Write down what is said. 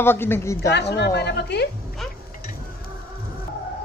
পাখি নাকি এটা? কার সোনার ময়না পাখি?